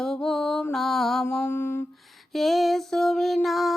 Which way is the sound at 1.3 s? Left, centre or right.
Left.